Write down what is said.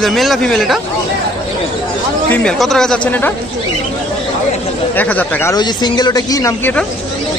Mail না female? এটা female. কত টাকা যাচ্ছেন এটা? 1000 টাকা। আর ওই যে সিঙ্গেল, ওটা কি নাম কি এটা?